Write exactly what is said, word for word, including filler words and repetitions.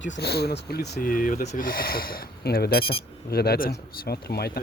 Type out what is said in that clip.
Ті сорокової Нацполіції ведеться відеофіксація. Не ведеться, ведеться. Ведеться. Все, тримайте.